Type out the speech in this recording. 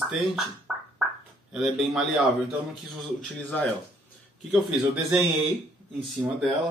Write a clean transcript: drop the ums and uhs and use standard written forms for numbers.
Resistente, ela é bem maleável, então eu não quis utilizar ela. O que que eu fiz? Eu desenhei em cima dela.